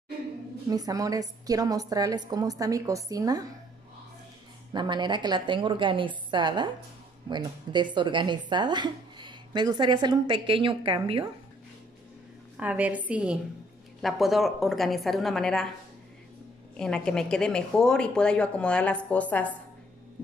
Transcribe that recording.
Mis amores, quiero mostrarles cómo está mi cocina. La manera que la tengo organizada. Bueno, desorganizada. Me gustaría hacerle un pequeño cambio. A ver si la puedo organizar de una manera en la que me quede mejor y pueda yo acomodar las cosas.